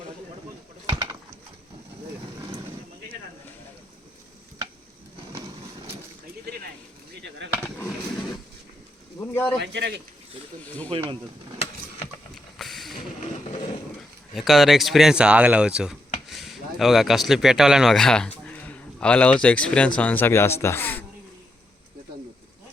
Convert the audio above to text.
एका जरा एक्सपिरियन्स आग लावचो. हे बघा कसली पेटवला ना बघा. आग लावचो एक्सपिरियन्स माणसाक जास्त.